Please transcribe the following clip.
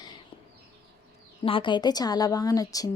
నాకైతే చాలా బాగా నచ్చింది.